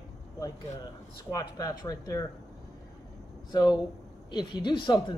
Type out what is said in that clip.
Like a squatch patch right there. So if you do something